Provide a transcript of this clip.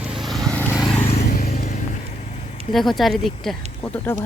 দেখো চারিদিকটা কতটা।